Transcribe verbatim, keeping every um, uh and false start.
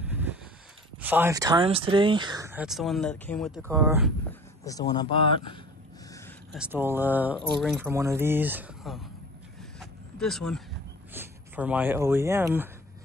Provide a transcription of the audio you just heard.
Five times today. That's the one that came with the car. That's the one I bought. I stole a O-ring from one of these. Oh, this one for my O E M.